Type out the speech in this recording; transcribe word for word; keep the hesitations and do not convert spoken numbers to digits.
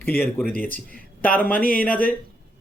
Clear করে দিয়েছি। তার মানে এই না যে।